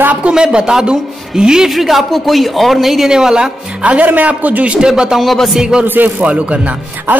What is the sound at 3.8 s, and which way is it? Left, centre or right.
Speech, right.